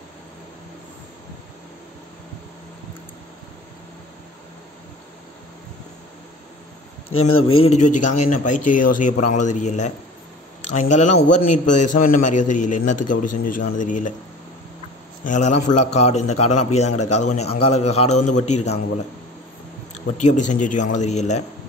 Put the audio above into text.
இதே மாதிரி வெயில் அடிச்சு வச்சுக்காங்க. என்ன பயிற்சி ஏதோ செய்ய போகிறாங்களோ தெரியல. எங்களெல்லாம் உவர் நீர் பிரதேசம் என்ன மாதிரியோ தெரியல, என்னத்துக்கு அப்படி செஞ்சு வச்சுக்காங்கன்னு தெரியல. எங்களெல்லாம் ஃபுல்லாக காடு, இந்த காடெல்லாம் அப்படியே தான் கிடக்கு. அது கொஞ்சம் அங்கால இருக்கிற காடை வந்து வெட்டியிருக்காங்க போல், வெட்டி அப்படி செஞ்சு வச்சுக்காங்களோ தெரியல.